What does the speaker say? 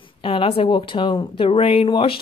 And as I walked home, the rain washed